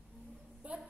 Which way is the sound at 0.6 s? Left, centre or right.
Right.